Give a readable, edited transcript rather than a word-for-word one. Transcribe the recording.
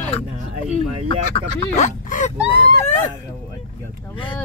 Na ay mayakap ka buong araw at gabi.